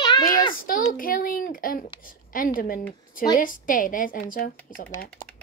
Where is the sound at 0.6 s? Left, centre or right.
Left.